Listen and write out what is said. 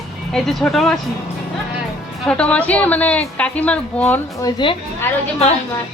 এই যে ছোট মাসি, ছোট মাসি মানে কাকিমার বোন, ওই যে। আর ওই যে মামিমা।